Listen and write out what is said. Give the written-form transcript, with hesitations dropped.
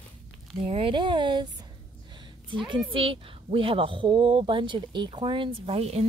There it is. So you can see we have a whole bunch of acorns right in